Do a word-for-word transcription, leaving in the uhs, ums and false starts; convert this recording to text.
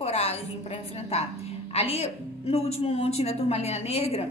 Coragem para enfrentar. Ali no último montinho da turmalina negra,